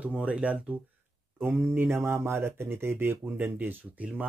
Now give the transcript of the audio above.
Moora ilaaltu dhumni namaa maal akka inni ta'e beekuu hin dandeessu. Tilmaama.